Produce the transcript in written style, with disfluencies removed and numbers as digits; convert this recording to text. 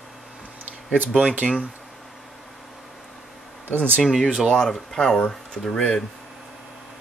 It's blinking. Doesn't seem to use a lot of power for the red.